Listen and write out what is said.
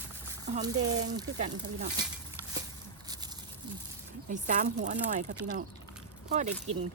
หอมแดงคือกันค่ะพี่น้อง ไอ้สามหัวหน่อยค่ะพี่น้อง พ่อได้กิน